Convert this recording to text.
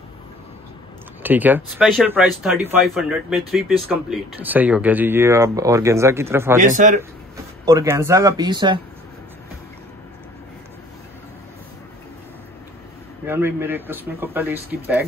ठीक है। Special price 3500 में 3 पीस कंप्लीट। सही हो गया जी। ये अब ऑर्गेन्जा की तरफ आ जाए। ये सर ऑर्गेन्जा का पीस है। मेरे कस्टमर को पहले इसकी बैग।